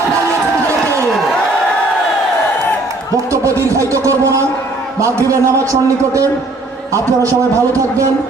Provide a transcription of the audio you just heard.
পালিয়েছে ভারতে। বক্তব্য দীর্ঘায়িত করব না, মাগরিবের নামাজ সন্নিকটে। আপনারা সবাই ভালো থাকবেন।